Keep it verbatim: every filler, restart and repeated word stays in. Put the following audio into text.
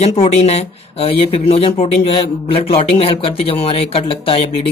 Protein है, ये fibrinogen protein जो है ब्लड क्लॉटिंग में हेल्प करती है जब हमारे कट लगता है या ब्लीडिंग।